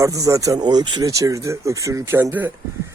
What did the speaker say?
Zaten o öksürüğe çevirdi. Öksürürken de.